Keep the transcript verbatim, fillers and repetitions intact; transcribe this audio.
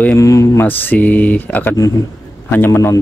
Masih akan hanya menonton.